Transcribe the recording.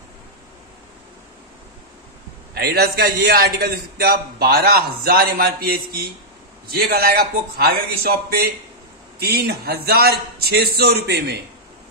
Adidas का ये article देख सकते हैं आप, 12,000 MRP है इसकी। ये कल आएगा आपको खारघर की शॉप पे 3,600 रुपए में।